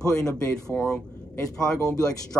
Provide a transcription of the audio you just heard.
Put in a bid for him. It's probably going to be like.